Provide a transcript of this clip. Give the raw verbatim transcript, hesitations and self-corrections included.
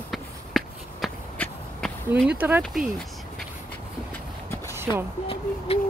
Ну не торопись. Все. Я бегу.